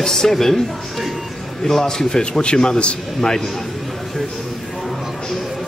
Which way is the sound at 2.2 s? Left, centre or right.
Left.